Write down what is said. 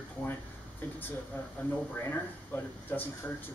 Point, I think it's a no-brainer, but it doesn't hurt to